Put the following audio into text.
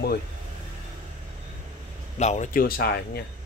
Đầu nó chưa xài nha.